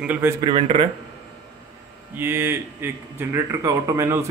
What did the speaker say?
Single phase preventer है। ये एक जनरेटर का ऑटो मैनुअल।